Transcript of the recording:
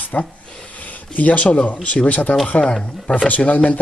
Y ya solo si vais a trabajar profesionalmente.